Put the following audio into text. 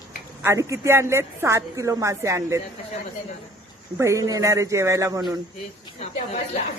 आणि किती आणलेत? 7 किलो मासे आणलेत, बहीण येणार आहे जेवायला म्हणून.